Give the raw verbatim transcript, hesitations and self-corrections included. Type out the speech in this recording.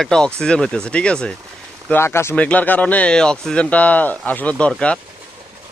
একটা অক্সিজেন হইতেছে, ঠিক আছে? তো আকাশ মেঘলার কারণে এই অক্সিজেনটা আসলে দরকার।